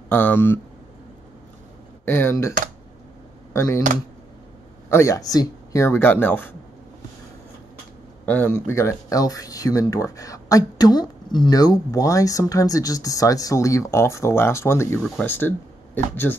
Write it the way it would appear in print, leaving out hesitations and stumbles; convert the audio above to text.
And, I mean, oh yeah, see, here we got an elf. We got an elf, human, dwarf. I don't know why sometimes it just decides to leave off the last one that you requested. It just